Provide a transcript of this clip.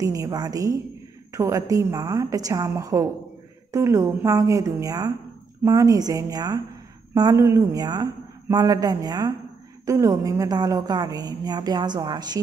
သိနေပါသည်။ထိုအသိမှာတခြားမဟုတ် သူ့လိုမှားခဲ့သူများ၊မှားနေဆဲများ၊မှားလုလုများ၊မှားလတတ်များ၊သူ့လိုမိန်းမသားလောကတွင် များပြားစွာရှိ